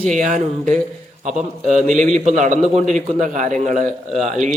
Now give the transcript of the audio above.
ചെയ്യാനുണ്ട്. അപ്പം നിലവിലിപ്പോൾ നടന്നുകൊണ്ടിരിക്കുന്ന കാര്യങ്ങൾ അല്ലെങ്കിൽ.